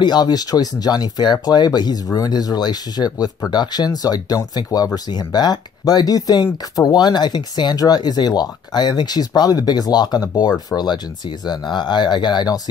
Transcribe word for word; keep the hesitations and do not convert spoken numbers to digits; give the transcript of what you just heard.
Pretty obvious choice in Jonny Fairplay, but he's ruined his relationship with production, so I don't think we'll ever see him back. But I do think, for one, I think Sandra is a lock. I think she's probably the biggest lock on the board for a Legend season. I, I again, I don't see